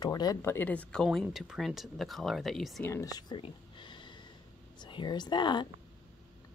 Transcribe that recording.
Distorted, but it is going to print the color that you see on the screen. So here's that.